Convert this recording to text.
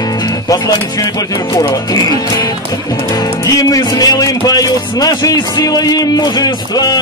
Посланец Филиппа Киркорова. Гимны смелым поют с нашей силой и мужеством.